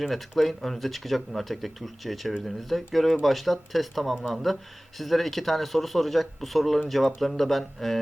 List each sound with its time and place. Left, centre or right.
0.1 s speech: centre